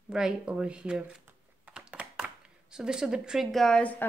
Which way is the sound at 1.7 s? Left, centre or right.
Centre.